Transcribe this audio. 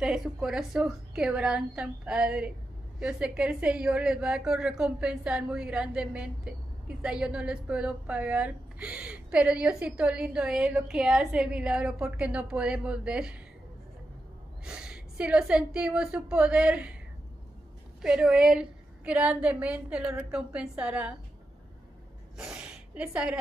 De su corazón quebrantan, Padre. Yo sé que el Señor les va a recompensar muy grandemente. Quizá yo no les puedo pagar, pero Diosito lindo es lo que hace el milagro porque no podemos ver. Si lo sentimos su poder, pero Él grandemente lo recompensará. Les agradezco.